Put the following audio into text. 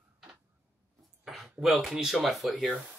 Will, can you show my foot here?